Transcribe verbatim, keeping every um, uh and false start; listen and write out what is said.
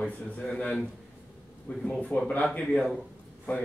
And then we can move forward, but I'll give you a plenty.